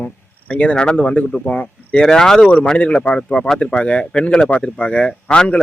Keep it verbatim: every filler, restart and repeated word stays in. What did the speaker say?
அங்கேருந்து நடந்து வந்துக்கிட்டு இருப்போம். யாரையாவது ஒரு மனிதர்களை பார்த்து பார்த்துருப்பாங்க, பெண்களை பார்த்துருப்பாங்க, ஆண்களை.